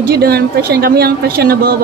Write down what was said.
Dengan fashion kamu yang fashionable.